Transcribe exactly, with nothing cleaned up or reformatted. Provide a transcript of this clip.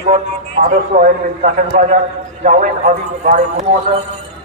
আদর্শ oil mill কাছের বাজার, জাওয়েদ হাবিব বাড়ি মহাশয়।